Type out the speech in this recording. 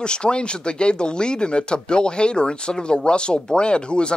Strange that they gave the lead in it to Bill Hader instead of the Russell Brand, who is an